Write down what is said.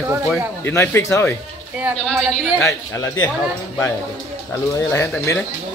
Con pollo. ¿Y no hay pizza hoy? Como a las 10. Ay, a las 10. Oh, vaya. Saludos ahí a la gente, miren.